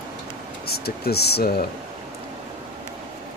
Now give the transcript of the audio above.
Stick this.